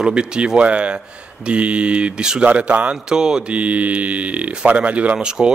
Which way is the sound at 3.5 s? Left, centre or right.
Right.